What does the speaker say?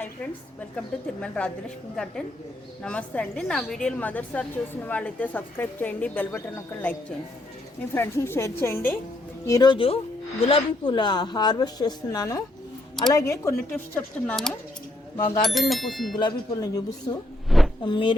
Hi friends, welcome to Tirumala Rajyalakshmi garden. నమస్తే అండి. నా వీడియోలు మొదటిసారి చూసిన వాళ్ళైతే సబ్స్క్రైబ్ చేయండి, బెల్ బటన్ ఒకటి లైక్ చేయండి, మీ ఫ్రెండ్స్కి షేర్ చేయండి. ఈరోజు గులాబీ పూల హార్వెస్ట్ చేస్తున్నాను. అలాగే కొన్ని టిప్స్ చెప్తున్నాను. మా గార్డెన్లో పూసిన గులాబీ పూలను చూపిస్తూ మీరు.